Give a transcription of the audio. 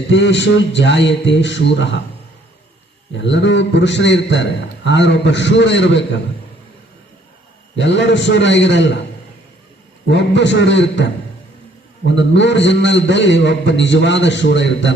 ಶತೇಶು ಜಾಯತೆ ಶೂರಃ. ಎಲ್ಲರೂ ಪುರುಷರೇ ಇರ್ತಾರೆ, ಆದ್ರೆ ಒಬ್ಬ ಶೂರ ಇರಬೇಕಲ್ಲ. ಎಲ್ಲರೂ ಶೂರ ಆಗಿರಲ್ಲ, ಒಬ್ಬ ಶೂರ ಇರ್ತಾನೆ. ಒಂದು 100 ಜನದಲ್ಲಿ ಒಬ್ಬ ನಿಜವಾದ ಶೂರ ಇರ್ತಾನೆ.